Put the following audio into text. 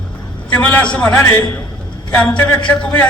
ते मला असं म्हणाले की आमच्यापेक्षा तुम्ही.